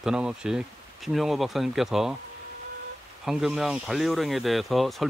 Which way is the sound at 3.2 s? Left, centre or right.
Centre.